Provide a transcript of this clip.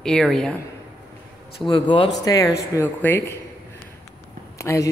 area. So we'll go upstairs real quick. As you